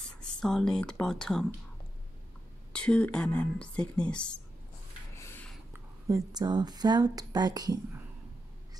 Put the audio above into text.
Solid bottom, 2 mm thickness, with the felt backing.